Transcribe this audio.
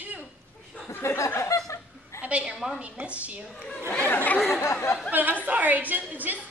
Two. I bet your mommy missed you. But I'm sorry, just.